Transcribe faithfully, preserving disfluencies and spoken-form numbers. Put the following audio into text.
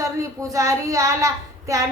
पुजारी आला. त्या.